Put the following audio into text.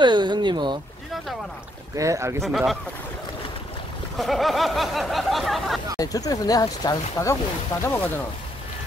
형님은? 니나 잡아라. 네, 알겠습니다. 저쪽에서 내 한치 다 잡아가잖아.